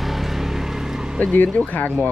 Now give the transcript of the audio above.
แล้วยืนอยู่ข้างหม้อ